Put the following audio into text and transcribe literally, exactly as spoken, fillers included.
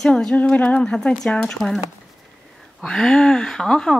绣的就是为了让他在家穿的。哇，好好。